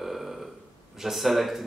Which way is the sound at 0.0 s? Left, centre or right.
Centre.